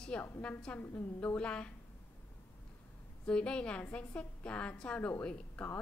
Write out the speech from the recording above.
Triệu 500 nghìn đô la. Dưới đây là danh sách trao đổi có.